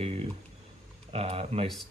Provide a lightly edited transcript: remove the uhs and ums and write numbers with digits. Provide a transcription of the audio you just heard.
Most